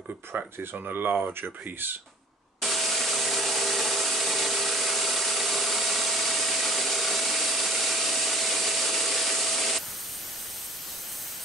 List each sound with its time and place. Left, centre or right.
0.3 s speech: right
2.6 s wood: centre